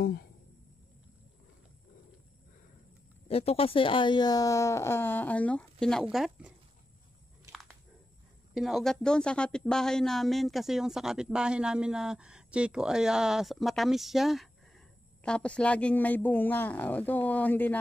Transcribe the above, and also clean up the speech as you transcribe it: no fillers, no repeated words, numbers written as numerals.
Ito kasi ay ano, pinaugat. Pinaugat doon sa kapitbahay namin kasi yung sa kapitbahay namin na Chico ay matamis siya. Tapos laging may bunga. Although hindi na.